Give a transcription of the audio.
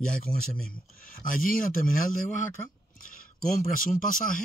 Ya con ese mismo. Allí en la terminal de Oaxaca, compras un pasaje.